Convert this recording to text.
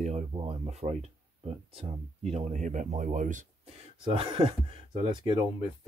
I'm afraid, but you don't want to hear about my woes. So let's get on with.